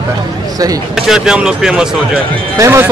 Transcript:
सही। चाहते हैं हम लोग फेमस हो जाए। फेमस।